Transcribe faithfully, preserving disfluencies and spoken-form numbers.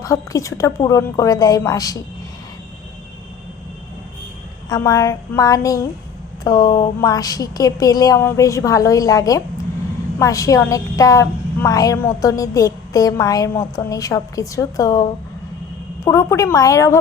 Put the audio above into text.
অভাব কিছুটা পূরণ করে দেয় মাসি। আমার মা নেই, তো মাসিকে পেলে আমার বেশ ভালোই লাগে। মাসি অনেকটা মায়ের মতনই দেখতে, মায়ের মতনই সব কিছু, তো পুরোপুরি মায়ের অভাব।